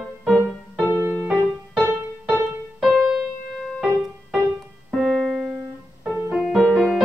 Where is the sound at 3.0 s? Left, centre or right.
Centre.